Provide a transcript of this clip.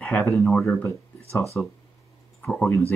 have it in order, but it's also for organization.